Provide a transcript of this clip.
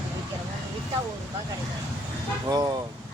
விற்கிறோம். ஒன்று விற்றா ₹1 கிடைக்கும். ஓ.